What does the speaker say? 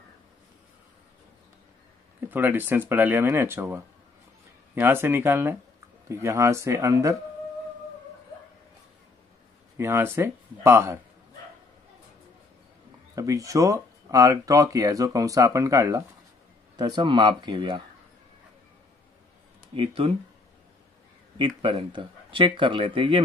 थोड़ा डिस्टेंस बढ़ा लिया मैंने, अच्छा हुआ। यहां से निकालना है तो यहां से अंदर, यहां से बाहर। अभी जो आर्क ड्रॉ किया है, जो कंस आपण काढला त्याचं माप घेऊया, इथून इथपर्यंत चेक कर लेते। ये।